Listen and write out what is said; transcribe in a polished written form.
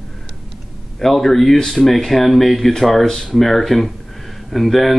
Elgar used to make handmade guitars, American, and then